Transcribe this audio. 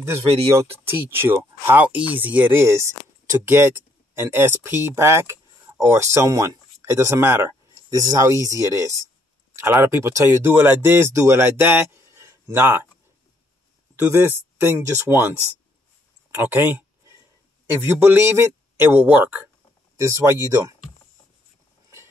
This video to teach you how easy it is to get an SP back or someone. It doesn't matter. This is how easy it is. A lot of people tell you, do it like this, do it like that. Nah. Do this thing just once. Okay? If you believe it, it will work. This is what you do.